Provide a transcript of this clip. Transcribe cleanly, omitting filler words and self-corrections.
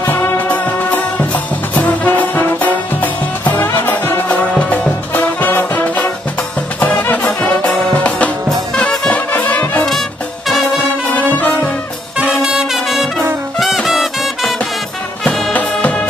(no speech)